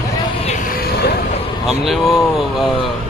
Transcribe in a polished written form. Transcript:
हमने वो।